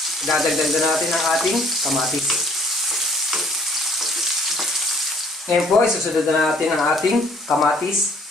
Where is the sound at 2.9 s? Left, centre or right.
Centre.